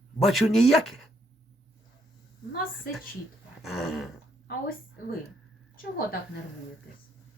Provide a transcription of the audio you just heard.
Бачу, ніяких. У нас все чітко. А ось ви чого так нервуєтесь?